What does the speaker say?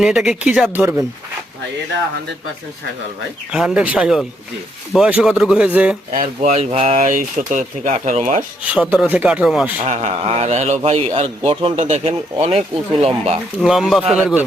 এটাকে কি জাত ধরবেন? ভাই, এটা 100% শাহিওয়াল ভাই। 100 শাহিওয়াল। জি। বয়স কতটুকু হয়েছে? এর বয়স ভাই 17 থেকে 18 মাস। 17 থেকে 18 মাস। হ্যাঁ, আর হ্যালো ভাই, আর গঠনটা দেখেন অনেক উঁচু লম্বা, লম্বা ফ্রেমের গরু।